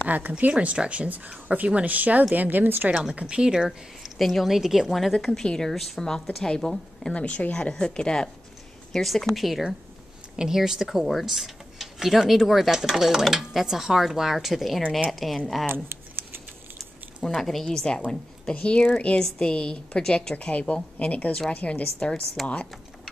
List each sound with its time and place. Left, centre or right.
0.4 s speech: right
2.9 s a woman's voice: centre
7.2 s a woman's voice: left
8.9 s a woman's voice: centre
10.3 s a woman's voice: centre
15.7 s a sound: right
17.3 s a woman's voice: centre; by 21.8 s left
22.4 s a woman's voice: centre